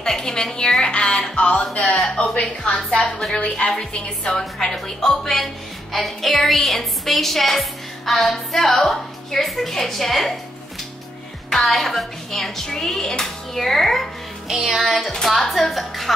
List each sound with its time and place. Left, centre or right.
0.0 s speech: centre
3.0 s speech: centre
3.3 s a woman's voice: left; by 10.3 s centre
11.5 s speech: centre
14.5 s music: centre
14.8 s a woman's voice: centre